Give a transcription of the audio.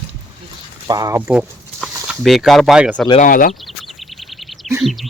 बाबो, बेकार पाय घसरलेला माझा.